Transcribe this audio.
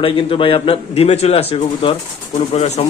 কিন্তু ভাই আপনার ডিমে চলে আসছে কবুতর, কোনো প্রকার।